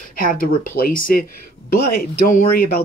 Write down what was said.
have to replace it. But don't worry about